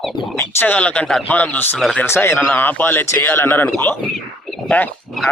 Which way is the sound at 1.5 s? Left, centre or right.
Left.